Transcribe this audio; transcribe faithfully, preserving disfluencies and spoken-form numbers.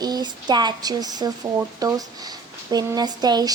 ഈ statues, photos, പിന്നെ station.